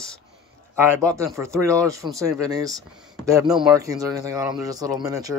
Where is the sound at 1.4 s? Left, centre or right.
Centre.